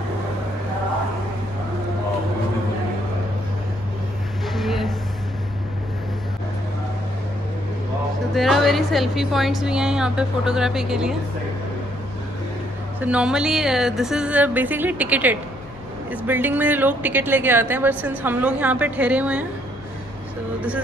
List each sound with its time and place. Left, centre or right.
4.5 s a sound: centre
8.4 s speech: centre
13.0 s speech: centre